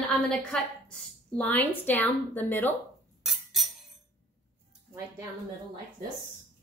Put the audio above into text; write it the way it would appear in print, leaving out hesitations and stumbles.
I'm going to cut lines down the middle, right down the middle like this.